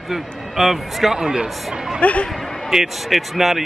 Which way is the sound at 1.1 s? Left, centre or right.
Right.